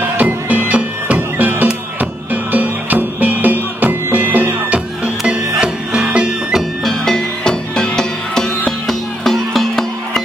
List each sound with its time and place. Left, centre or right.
0.5 s music: right
4.7 s music: centre
6.5 s music: centre